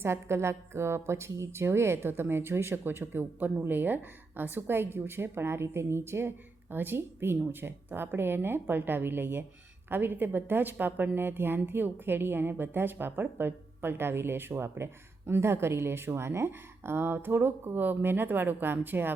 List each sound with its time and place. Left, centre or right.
0.0 s a woman's voice: right